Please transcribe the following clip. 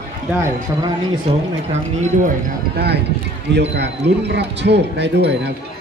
ได้ชำระหนี้สงฆ์ในครั้งนี้ด้วยนะครับได้มีโอกาสลุ้นรับโชคได้ด้วยนะครับ